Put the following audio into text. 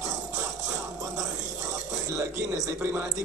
Il Guinness dei primati.